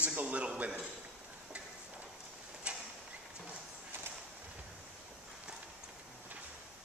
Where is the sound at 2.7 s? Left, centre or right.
Right.